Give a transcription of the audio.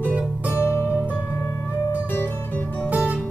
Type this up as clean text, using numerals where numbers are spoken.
(no speech)